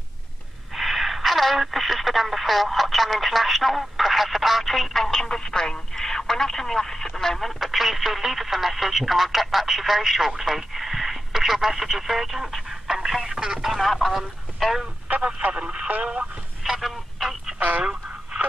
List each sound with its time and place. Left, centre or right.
0.7 s speech: centre
14.1 s speech: centre
15.0 s speech: right
15.5 s speech: centre
16.6 s telephone: centre
17.6 s telephone: right